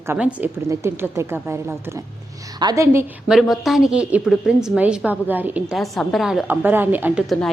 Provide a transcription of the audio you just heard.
Comments ఇప్పుడు నెట్టింట్లో తెగ viral అవుతున్నాయి. అదండి మరి మొత్తానికి ఇప్పుడు ప్రిన్స్ మహేష్ బాబు గారి ఇంట సంబరాలు అంబరాన్ని అంటుతున్నాయి.